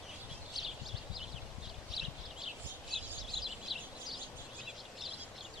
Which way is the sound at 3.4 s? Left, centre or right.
Centre.